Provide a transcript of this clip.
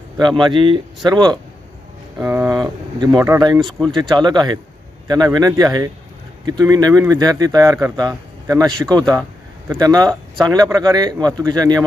तर माझी सर्व जे मोटार ड्रायव्हिंग स्कूलचे चालक आहेत त्यांना विनंती आहे की तुम्ही नवीन विद्यार्थी तयार करता, त्यांना शिकवता, तर त्यांना चांगल्या प्रकारे वाहतुकीच्या नियम.